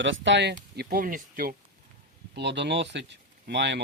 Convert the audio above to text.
Зростає і повністю плодоносить. Маємо.